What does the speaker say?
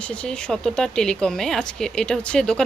এসেছি সততা টেলিকমে। আজকে এটা হচ্ছে দোকান।